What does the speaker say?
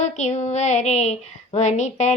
కివ్వరే వనిత.